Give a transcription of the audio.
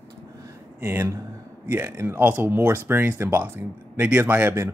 And yeah, and also more experienced in boxing. Nate Diaz might have been